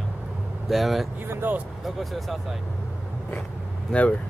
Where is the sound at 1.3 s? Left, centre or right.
Right.